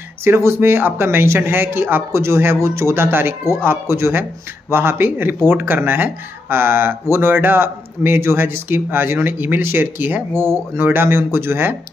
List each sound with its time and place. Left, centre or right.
0.2 s speech: right